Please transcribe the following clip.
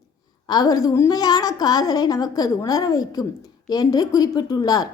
அவரது உண்மையான காதலை நமக்கு அது உணர வைக்கும் என்று குறிப்பிட்டுள்ளார்.